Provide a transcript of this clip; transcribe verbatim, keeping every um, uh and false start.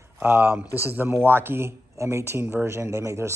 Um, this is the Milwaukee M eighteen version. They make, there's